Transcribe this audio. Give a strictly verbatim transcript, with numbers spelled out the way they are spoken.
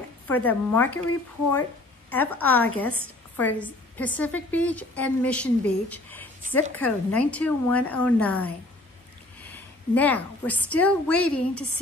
For the market report of August for Pacific Beach and Mission Beach, zip code nine two one oh nine. Now, we're still waiting to see.